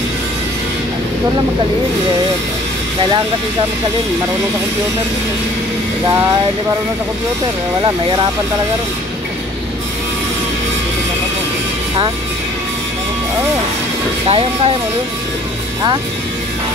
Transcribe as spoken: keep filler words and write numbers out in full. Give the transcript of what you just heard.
Ikaw lang magkalihim. Eh, kailangan kasi sa magkalihim, marunong sa computer din eh. Kaya hindi marunong sa computer, eh, wala, mahirapan talaga ron. Ha? Oo, kayang-kaya mo yun. Ha?